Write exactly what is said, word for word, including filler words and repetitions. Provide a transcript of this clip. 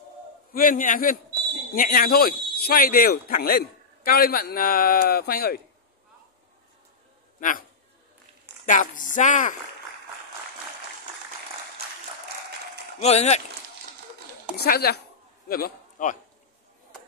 Khuyên nhẹ nhàng, Khuyên nhẹ nhàng thôi, xoay đều, thẳng lên, cao lên bạn uh, Phương Anh ơi. Nào, đạp ra, ngồi lên dậy, đứng sát ra, ngồi đúng không? Rồi.